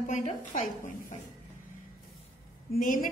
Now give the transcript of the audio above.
1.1 5.5. Name it.